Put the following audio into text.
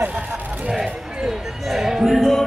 We go.